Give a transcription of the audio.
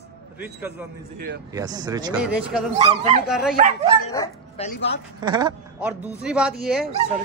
Rich cousin is here. Yes, rich cousin. Rich cousin sponsor नहीं कर रहा है, ये ले रहा है, पहली बात। और दूसरी बात ये है।